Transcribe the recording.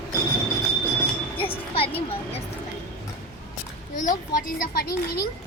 Just funny, ma. Just funny. You know what is the funny meaning?